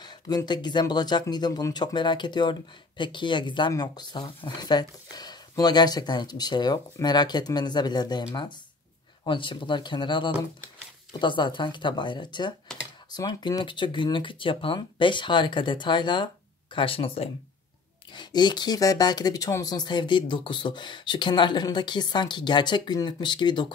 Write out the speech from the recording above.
Bugün de gizem bulacak mıydım? Bunu çok merak ediyorum. Peki ya gizem yoksa? Evet. Buna gerçekten hiçbir şey yok. Merak etmenize bile değmez. Onun için bunları kenara alalım. Bu da zaten kitap ayracı. O zaman günlük 3'ü günlük 3 yapan 5 harika detayla karşınızdayım. İlki ve belki de birçoğumuzun sevdiği dokusu. Şu kenarlarındaki sanki gerçek günlükmüş gibi doku.